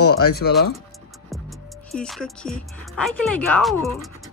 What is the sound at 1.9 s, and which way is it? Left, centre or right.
Speech, centre.